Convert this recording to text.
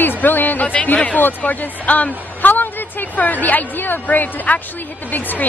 It's brilliant, it's beautiful, it's gorgeous. How long did it take for the idea of Brave to actually hit the big screen?